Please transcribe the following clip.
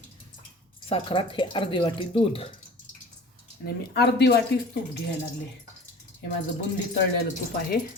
साखरात हे अर्धी वाटी दूध आणि मी अर्धी वाटीच तूप घ्यायला लागले. हे माझं बुंदी तळलेलं तूप आहे.